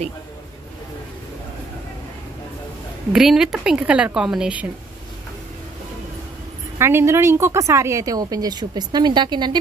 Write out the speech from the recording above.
Green with pink colour combination. And ఇందులో ఇంకొక sorry అయితే ఓపెన్ చేసి చూపిస్తున్నాం. ఇందాక ఏంటంటే.